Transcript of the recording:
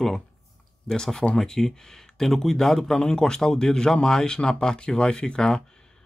Ó, dessa forma aqui, tendo cuidado para não encostar o dedo jamais na parte que vai ficar.